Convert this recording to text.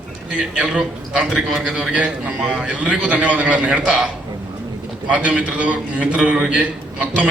ಹೀಗೆ ಎಲ್ಲರೂ ತಾಂತ್ರಿಕ ವರ್ಗದವರಿಗೆ, ನಮ್ಮ ಎಲ್ಲರಿಗೂ ಧನ್ಯವಾದಗಳನ್ನು ಹೇಳ್ತಾ, ಮಾಧ್ಯಮ ಮಿತ್ರರಿಗೆ ಮತ್ತೊಮ್ಮೆ.